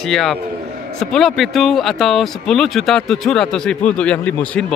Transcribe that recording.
Siap. 10 pitu atau 10.700.000 untuk yang limusin.